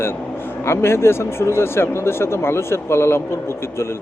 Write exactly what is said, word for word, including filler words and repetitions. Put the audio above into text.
আমি মেহেদী হাসান সুরজ আছি আপনাদের সাথে মালয়েশিয়ার কুয়ালালামপুর বুকিত জলিল।